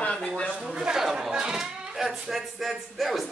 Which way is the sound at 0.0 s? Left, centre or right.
Left.